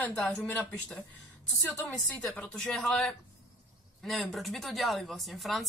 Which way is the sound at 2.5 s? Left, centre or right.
Centre.